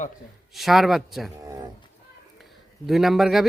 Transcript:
ষাঁড় বাচ্চা। 2 নাম্বার গাভী।